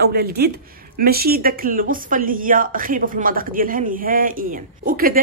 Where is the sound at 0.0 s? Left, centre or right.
Right.